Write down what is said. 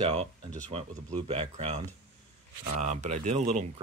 Out and just went with a blue background. But I did a little